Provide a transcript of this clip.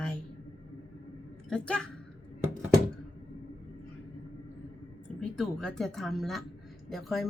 นะจ๊ะ พี่ตู่ก็จะทำละ เดี๋ยวค่อย